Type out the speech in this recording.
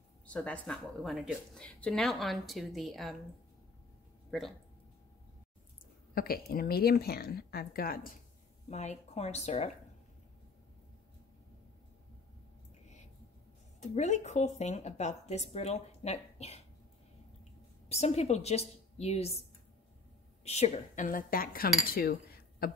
So that's not what we want to do. So now on to the brittle. Okay, in a medium pan, I've got my corn syrup. The really cool thing about this brittle, now some people just use sugar and let that come to a